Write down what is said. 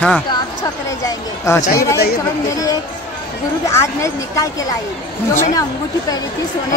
तो आप शक रह जाएंगे। अच्छा। मेरा एक चमन मेरी एक गुरु के आज मैं निकाल के लाई, जो मैंने अंगूठी पहनी थी सोने।